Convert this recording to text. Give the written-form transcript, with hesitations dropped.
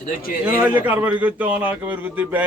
এরা যে কারবারি করতে অনা কারবারি করতে।